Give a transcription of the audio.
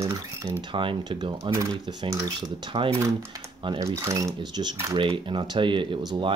In time to go underneath the finger, so the timing on everything is just great. And I'll tell you, it was a lot